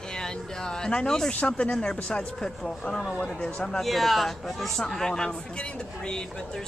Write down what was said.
And I know there's something in there besides pit bull. I don't know what it is. I'm not good at that, but there's something going on with him. I'm forgetting the breed, but there's